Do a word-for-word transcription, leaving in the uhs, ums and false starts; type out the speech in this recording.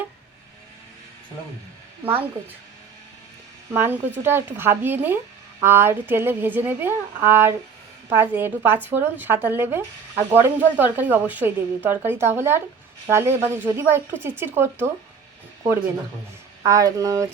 মান কচু, মান কচুটা একটু ভাবিয়ে নিয়ে আর একটু তেলে ভেজে নেবে, আর পাঁচ একটু পাঁচফোড়ন সাঁতার নেবে, আর গরম জল তরকারি অবশ্যই দেবে। তরকারি তাহলে আর তাহলে মানে যদি বা একটু চিটচিট করতো, করবে না। আর।